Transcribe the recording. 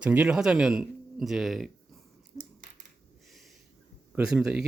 정리를 하자면 이제 그렇습니다. 이게.